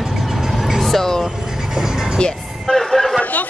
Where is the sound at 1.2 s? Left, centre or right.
Centre.